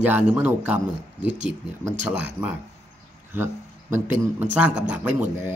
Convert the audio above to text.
ญาณหรือมโนกรรมหรือจิตเนี่ยมันฉลาดมาก ฮะมันสร้างกับดักไว้หมดแล้